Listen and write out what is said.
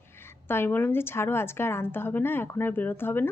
তো আমি বললাম যে ছাড়ো, আজকে আর আনতে হবে না, এখন আর বেরোতে হবে না।